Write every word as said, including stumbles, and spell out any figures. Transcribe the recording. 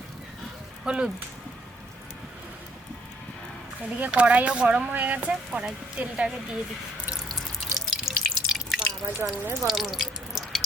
হলুদ। এদিকে কড়াইও গরম হয়ে গেছে, কড়াই তেলটাকে দিয়ে দিই। বাবা, জন্মের গরম হয়েছে।